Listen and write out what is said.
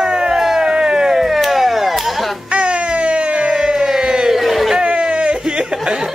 Hey! Hey!